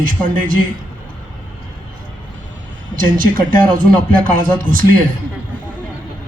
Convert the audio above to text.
देशपांडेजी, ज्यांची कट्यार अजून आपल्या काळजात घुसली आहे.